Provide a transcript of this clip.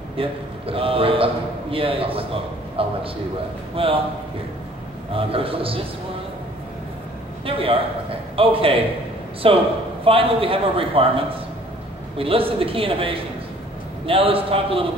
Yep. The gray button? Yeah, it's slow. I'll let you. Well, here. Push this one. There we are. Okay. Okay. So finally, we have our requirements. We listed the key innovations. Now let's talk a little bit.